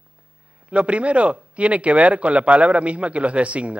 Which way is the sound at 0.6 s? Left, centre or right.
Right.